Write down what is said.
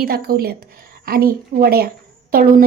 दाखवल्यात आणि वड्या तळून.